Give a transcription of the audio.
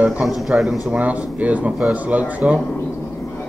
Concentrate on someone else. Here's my first Lodestar.